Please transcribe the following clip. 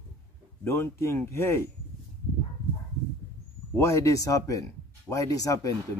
Don't think, hey, why this happened? Why this happened to